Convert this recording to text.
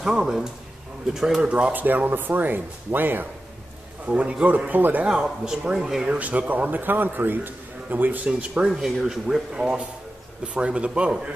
Common, the trailer drops down on the frame. Wham! Well, when you go to pull it out, the spring hangers hook on the concrete, and we've seen spring hangers ripped off the frame of the boat.